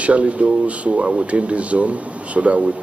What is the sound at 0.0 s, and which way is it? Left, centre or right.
Speech, right.